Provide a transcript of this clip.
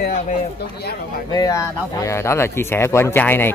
Thì đó là chia sẻ của anh trai này.